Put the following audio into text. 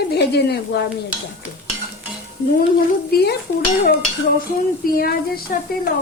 ভেজে নেব আমি এটাকে। নুন হলুদ দিয়ে পুরো রসুন পেঁয়াজের সাথে।